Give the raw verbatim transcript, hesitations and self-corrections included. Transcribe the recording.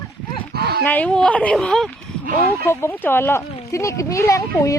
ไหนวัวไหนวะโอ้ครบวงจรแล้วที่นี่ก็มีแรงปุ๋ย